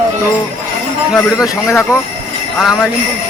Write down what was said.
তো তোমরা ভিডিওতে সঙ্গে থাকো। আর আমার কিন্তু।